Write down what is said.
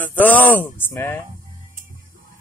Those, man.